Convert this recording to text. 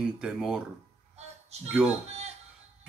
Temor. Yo.